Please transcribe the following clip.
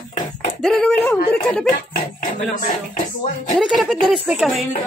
Dire Ruel, oh, dire ka dapit. Dire ka dapit, dire speakers.